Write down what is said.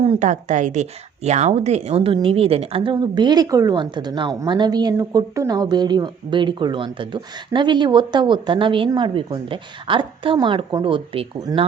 ಉಂಟಾಗ್ತಾ ಇದೆ. ಯಾವುದೇ ಒಂದು ನಿವೇದನೆ ಅಂದರೆ ಒಂದು ಬೇಡಿಕೊಳ್ಳುವಂಥದ್ದು, ನಾವು ಮನವಿಯನ್ನು ಕೊಟ್ಟು ನಾವು ಬೇಡಿಕೊಳ್ಳುವಂಥದ್ದು. ನಾವಿಲ್ಲಿ ಓದ್ತಾ ಓದ್ತಾ ನಾವೇನು ಮಾಡಬೇಕು ಅಂದರೆ ಅರ್ಥ ಮಾಡಿಕೊಂಡು ಓದಬೇಕು.